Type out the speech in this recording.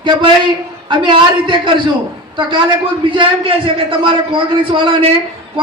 કે ભાઈ, અમે આ રીતે કરશું, તો કાલે કોઈ બીજા એમ કહે છે કે તમારે કોંગ્રેસ વાળાને.